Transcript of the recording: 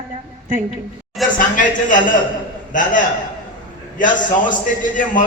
Thank you. जर सांगायचं झालं दादा, या संस्थेचे जे.